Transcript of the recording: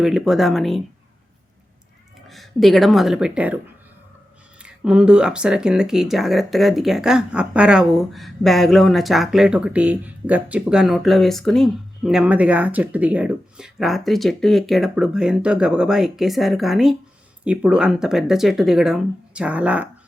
వెళ్ళిపోదామని దిగడం మొదలుపెట్టారు. ముందు అప్సర కిందకి జాగ్రత్తగా దిగాక అప్పారావు బ్యాగులో ఉన్న చాక్లెట్ ఒకటి గప్చిప్పుగా నోట్లో వేసుకుని నెమ్మదిగా చెట్టు దిగాడు. రాత్రి చెట్టు ఎక్కేటప్పుడు భయంతో గబగబా ఎక్కేశారు. కానీ ఇప్పుడు అంత పెద్ద చెట్టు దిగడం చాలా.